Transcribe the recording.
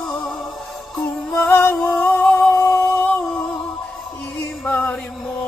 고마워. 이 말이.